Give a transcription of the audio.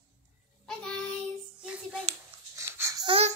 Bye guys. Yancy, bye.